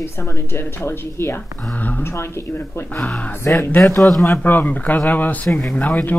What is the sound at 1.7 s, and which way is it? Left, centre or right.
Speech, left.